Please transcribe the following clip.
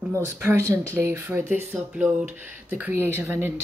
Most pertinently for this upload, the creative and